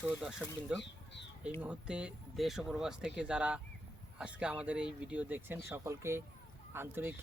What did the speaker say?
তো দর্শকবৃন্দ, এই মুহূর্তে দেশ ও প্রবাস থেকে যারা আজকে আমাদের এই ভিডিও দেখছেন সকলকে আন্তরিক।